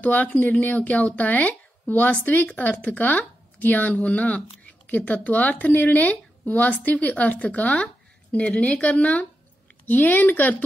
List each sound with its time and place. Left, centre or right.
0.0 s a woman's voice: left